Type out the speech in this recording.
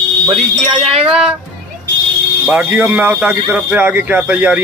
बरी किया जाएगा। बाकी अब मावता की तरफ से आगे क्या तैयारी?